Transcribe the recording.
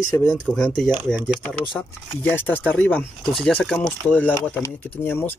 Se ve el anticongelante ya, vean, ya está rosa y ya está hasta arriba. Entonces ya sacamos todo el agua también que teníamos.